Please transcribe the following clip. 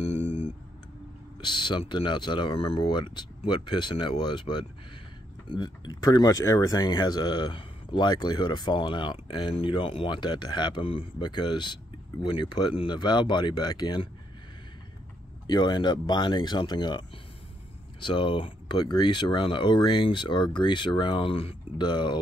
something else. I don't remember what piston that was, but pretty much everything has a likelihood of falling out, and you don't want that to happen, because when you're putting the valve body back in, you'll end up binding something up. So put grease around the O-rings or grease around the